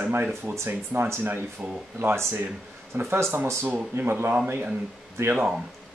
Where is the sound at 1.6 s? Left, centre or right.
Right.